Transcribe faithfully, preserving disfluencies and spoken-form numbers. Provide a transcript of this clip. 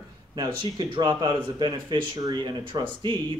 Now, she could drop out as a beneficiary and a trustee.